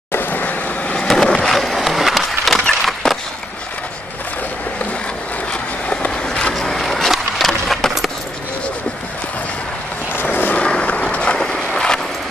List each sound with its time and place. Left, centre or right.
0.1 s vehicle: left
0.9 s skateboard: centre
1.4 s a sound: centre
5.5 s vehicle: left
6.6 s a sound: centre
10.2 s vehicle: left
10.6 s vehicle: left
11.3 s skateboard: centre